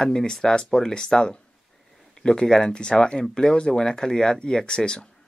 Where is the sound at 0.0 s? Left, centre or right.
Centre.